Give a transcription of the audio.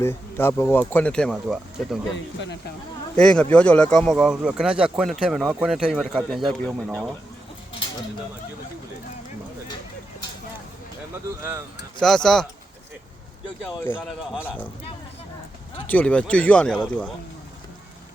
ဒါဘောကခွက်နဲ့ထည့်မှာသူကကြက်သွန်ကြော် ခွက်နဲ့ထည့် အေးငပြောကြော်လဲကောင်းမကောင်းသူကခဏကြာခွက်နဲ့ထည့်မယ်နော်ခွက်နဲ့ထည့်ပြီးမှတစ်ခါပြန်ရိုက်ပေးအောင်မယ်နော် မတူ စားစား ပြုတ်ကြပါစားလာတော့ဟာလား။ ကျွတ်လေးပဲကျွတ်ရွနေရလားသူက။